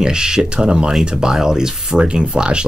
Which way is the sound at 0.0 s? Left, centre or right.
Centre.